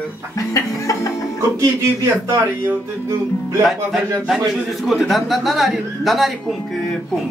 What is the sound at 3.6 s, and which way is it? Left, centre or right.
Speech, centre.